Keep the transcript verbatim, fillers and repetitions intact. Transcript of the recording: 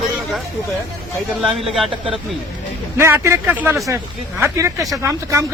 करू नका कृपया. काही त्यांना आम्ही लगे अटक करत नाही. नाही, अतिरेक कसला आला साहेब? अतिरेक कशाचा? आमचं काम.